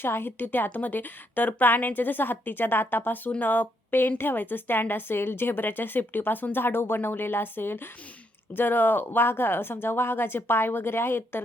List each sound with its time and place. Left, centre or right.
0.0 s a woman's voice: left